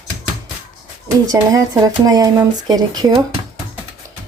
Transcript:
İyice her tarafına yaymamız gerekiyor.